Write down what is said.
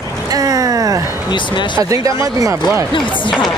You smash I think that might be my blood. No, it's not.